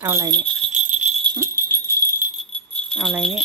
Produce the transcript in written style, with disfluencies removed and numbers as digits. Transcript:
เอาอะไรเนี่ย เอาอะไรเนี่ย